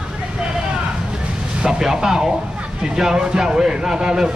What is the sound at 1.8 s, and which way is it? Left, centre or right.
Speech, centre.